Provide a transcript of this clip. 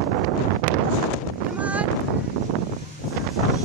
Come on.